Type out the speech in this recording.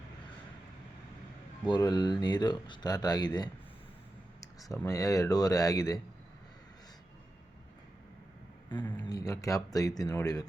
Borewell ನೀರು start ಆಗಿದೆ. ಸಮಯ 2:30 ಆಗಿದೆ. ಈಗ ಕ್ಯಾಪ್ ತೆಗಿತೀನಿ ನೋಡಿ.